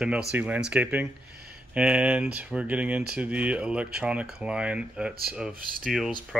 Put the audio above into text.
MLC Landscaping, and we're getting into the electronic line of Stihl's